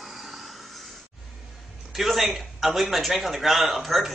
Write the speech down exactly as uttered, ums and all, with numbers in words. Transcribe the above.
People think I'm leaving my drink on the ground on purpose.